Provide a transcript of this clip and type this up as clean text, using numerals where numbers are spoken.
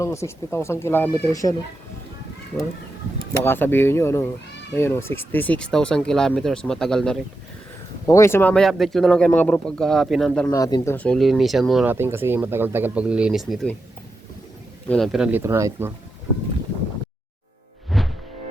Ng 60,000 kilometers siya, no? Oh, baka sabihin nyo, ano, ayun, oh, 66,000 kilometers, matagal na rin. Okay, so mamaya update ko na lang kay mga bro pagka pinandar natin to. So linisan muna natin kasi matagal-tagal paglilinis nito eh. Yun ang pinang litro na ito.